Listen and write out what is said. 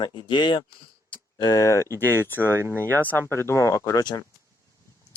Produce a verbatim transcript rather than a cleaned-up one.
Ідея. Е, ідею цю не я сам придумав, а, коротше,